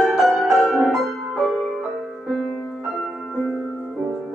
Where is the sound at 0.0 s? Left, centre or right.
Centre.